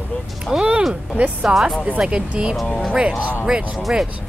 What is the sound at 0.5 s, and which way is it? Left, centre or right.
Speech, centre.